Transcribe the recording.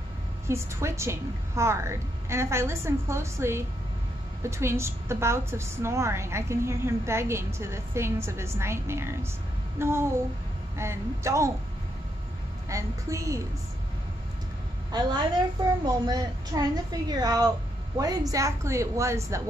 He's twitching hard, and if I listen closely between the bouts of snoring, I can hear him begging to the things of his nightmares. No, and don't, and please. I lie there for a moment, trying to figure out what exactly it was that